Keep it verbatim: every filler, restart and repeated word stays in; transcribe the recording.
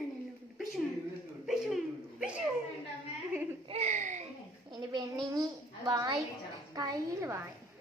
എന്റെ പെണ്ണിനി വായി കയ്യിൽ വായി.